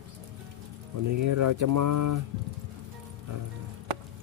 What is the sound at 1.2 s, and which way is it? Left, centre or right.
Speech, right.